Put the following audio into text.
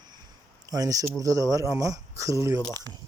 Aynısı burada da var ama kırılıyor bakın.